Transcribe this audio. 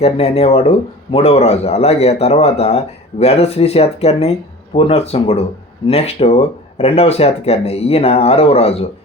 అనేవాడు మూడవ రాజు. అలాగే తర్వాత వేదశ్రీ శాతకర్ణి పూర్ణోత్సుంగుడు. నెక్స్ట్ రెండవ శాతకర్ణి, ఈయన ఆరవ రాజు.